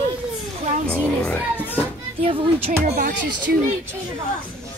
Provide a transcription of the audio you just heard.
Ground Zenith. They have Elite Trainer boxes too.